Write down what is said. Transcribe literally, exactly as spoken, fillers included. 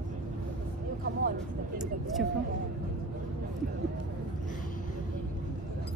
شوفوا.